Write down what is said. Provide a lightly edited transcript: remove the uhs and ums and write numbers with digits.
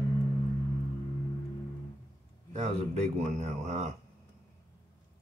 That was a big one though, huh?